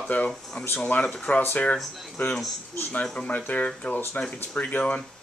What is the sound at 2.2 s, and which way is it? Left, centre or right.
Speech, left.